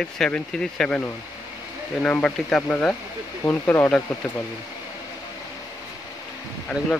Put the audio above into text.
7371 এই নাম্বারটিতে আপনারা ফোন করে অর্ডার করতে পারবেন। আর এগুলোর